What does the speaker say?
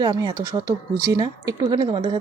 আমি এত শত বুঝি না, একটুখানি তোমাদের সাথে।